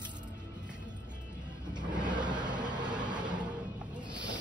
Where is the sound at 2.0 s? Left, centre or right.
Centre.